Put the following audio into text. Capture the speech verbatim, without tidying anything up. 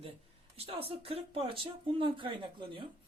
İşte aslında kırık parça bundan kaynaklanıyor.